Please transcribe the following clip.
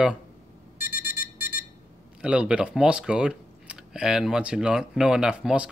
A little bit of Morse code, and once you know enough Morse